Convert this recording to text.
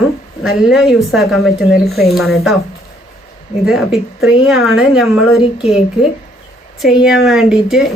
നല്ല യൂസാക്കാൻ പറ്റുന്ന ഒരു ക്രീമാണ് കേട്ടോ ഇത്. അപ്പം ഇത്രയാണ് നമ്മളൊരു കേക്ക് ചെയ്യാൻ വേണ്ടിയിട്ട്.